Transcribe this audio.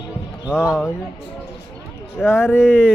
হ্যাঁ, আরে।